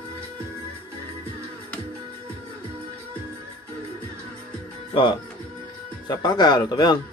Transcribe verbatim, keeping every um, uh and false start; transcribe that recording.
Ó, se apagaram, tá vendo?